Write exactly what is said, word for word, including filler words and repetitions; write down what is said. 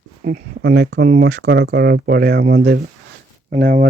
অনেকক্ষণ মশকরা করার পরে আমাদের মানে আমার।